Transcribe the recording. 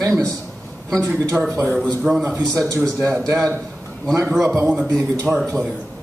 Famous country guitar player, was growing up. He said to his dad, "Dad, when I grow up, I want to be a guitar player."